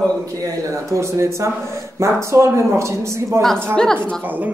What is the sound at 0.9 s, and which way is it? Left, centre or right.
A man's voice, right.